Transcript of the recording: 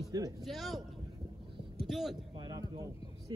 Do it. Out. We're doing. Fight up goal.